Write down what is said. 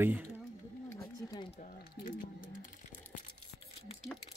रही है।